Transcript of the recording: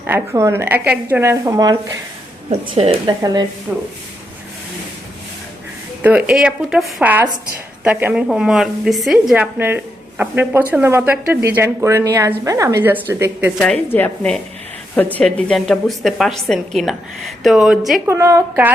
এখন এক একজনের হোমওয়ার্ক হচ্ছে দেখালে একটু। তো এই আপুটা ফার্স্ট, তাকে আমি হোমওয়ার্ক দিছি যে আপনার আপনার পছন্দ মতো একটা ডিজাইন করে নিয়ে আসবেন, আমি জাস্ট দেখতে চাই যে আপনি হচ্ছে ডিজাইনটা বুঝতে পারছেন কিনা। তো যে কোনো কাজ।